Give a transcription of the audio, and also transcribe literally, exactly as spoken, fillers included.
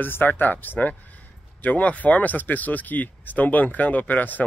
Startups, né? De alguma forma, essas pessoas que estão bancando a operação.